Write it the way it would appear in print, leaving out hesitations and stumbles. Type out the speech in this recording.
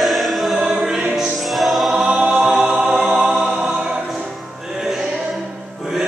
Shimmering star. Then when